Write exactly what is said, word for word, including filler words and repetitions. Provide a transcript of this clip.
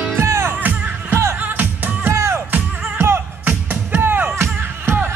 Down, up, down, up, down, up.